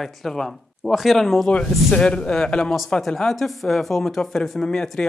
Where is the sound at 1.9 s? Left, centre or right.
Left.